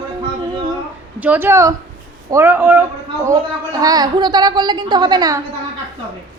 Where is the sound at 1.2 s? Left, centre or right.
Centre.